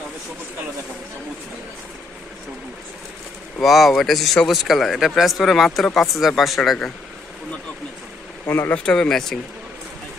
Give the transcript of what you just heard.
সবুজ কালার দেখাবো, সবুজ কালার, সবুজ। ওয়াও, এটা হচ্ছে সবুজ কালার। এটা প্রাইস পড়বে মাত্র 5500 টাকা। ওনার লেফট হবে ম্যাচিং।